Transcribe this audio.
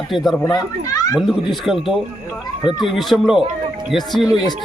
Party తరఫున ముందుకు తీసుకెళ్తూ ప్రతి విషయంలో ఎస్సీలు, ఎస్టీ.